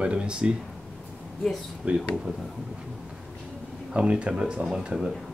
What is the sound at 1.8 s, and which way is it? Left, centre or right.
Speech, right.